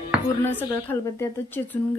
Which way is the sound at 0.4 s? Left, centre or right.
Centre.